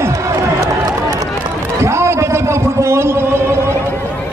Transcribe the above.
क्या गजब का फुटबॉल।